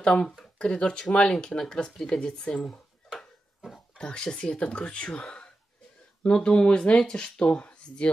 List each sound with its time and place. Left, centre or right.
0.0 s speech: left
3.2 s a sound: centre
4.0 s speech: centre